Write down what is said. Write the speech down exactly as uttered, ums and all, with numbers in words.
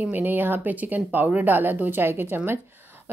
मैंने यहाँ पे चिकन पाउडर डाला दो चाय के चम्मच।